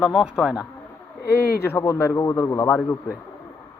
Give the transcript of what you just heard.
নষ্ট হয় না। এই যে স্বপন ভাইয়ের কবুতরগুলো বাড়ির উপরে।